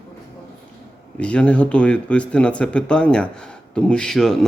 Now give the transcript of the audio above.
Складу суду? Я не готовий відповісти на це питання, тому що.